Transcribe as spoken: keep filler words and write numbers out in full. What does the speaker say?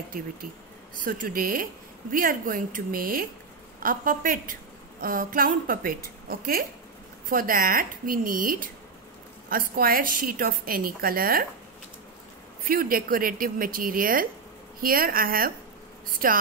Activity. So today we are going to make a puppet, a clown puppet. Okay. For that we need a square sheet of any color, few decorative material. Here I have star.